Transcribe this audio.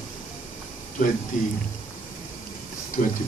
2024.